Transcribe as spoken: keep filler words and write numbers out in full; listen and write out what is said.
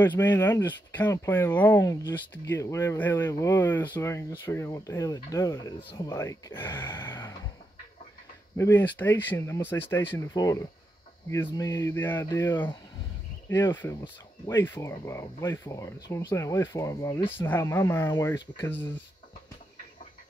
Which means I'm just kind of playing along just to get whatever the hell it was so I can just figure out what the hell it does. Like, maybe in station, I'm gonna say station in Florida, gives me the idea if it was way far involved, way far. That's what I'm saying, way far involved. This is how my mind works because it's